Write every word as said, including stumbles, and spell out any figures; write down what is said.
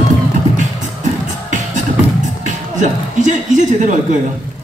자, 이제 이제 제대로 할 거예요.